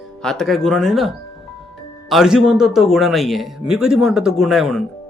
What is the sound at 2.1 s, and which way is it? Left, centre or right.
Speech, centre.